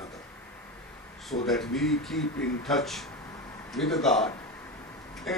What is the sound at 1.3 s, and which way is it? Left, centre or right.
Speech, centre.